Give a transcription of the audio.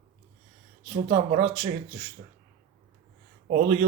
Sultan Murat şehit düştü. Oğlu.